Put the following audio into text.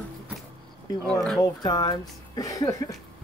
He won both times.